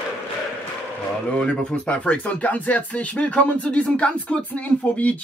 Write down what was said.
Hallo liebe Fußballfreaks und ganz herzlich willkommen zu diesem ganz kurzen Infovideo.